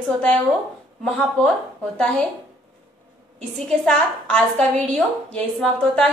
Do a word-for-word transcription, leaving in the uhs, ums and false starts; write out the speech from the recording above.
होता है वो महापौर होता है। इसी के साथ आज का वीडियो यही समाप्त होता है।